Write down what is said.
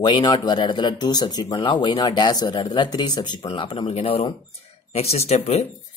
Y naught வர இடத்துல 2 substitute பண்ணலாம், Y not dash வர இடத்துல 3 சப்ஸ்டியூட் பண்ணலாம். அப்போ நம்மளுக்கு என்ன வரும்? Next step.